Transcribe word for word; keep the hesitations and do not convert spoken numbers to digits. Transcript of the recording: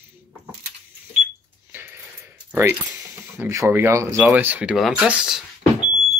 Right, and before we go, as always, we do a lamp test.